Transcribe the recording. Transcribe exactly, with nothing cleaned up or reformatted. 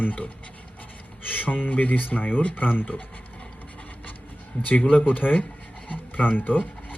সংবেদী স্নায়ুর প্রান্ত, যেগুলো কোথায় প্রান্ত।